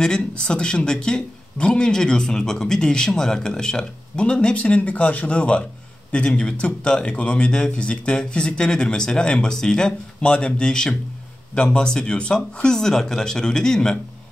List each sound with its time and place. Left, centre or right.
0.0 s speech: centre